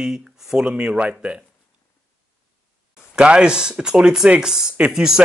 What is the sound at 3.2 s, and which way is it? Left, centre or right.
Speech, centre.